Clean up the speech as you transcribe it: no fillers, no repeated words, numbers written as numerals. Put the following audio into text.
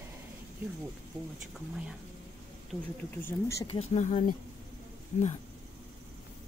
И вот полочка моя. Тоже тут уже мышек вверх ногами. На.